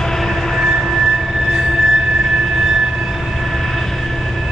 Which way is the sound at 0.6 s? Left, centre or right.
Centre.